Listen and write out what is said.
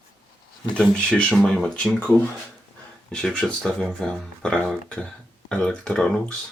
Witam w dzisiejszym moim odcinku. Dzisiaj przedstawiam Wam pralkę Electrolux.